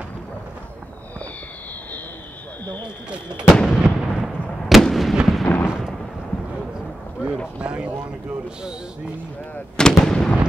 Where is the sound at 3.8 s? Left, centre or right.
Centre.